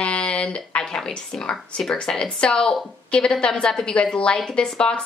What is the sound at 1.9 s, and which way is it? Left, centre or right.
A woman's voice, left.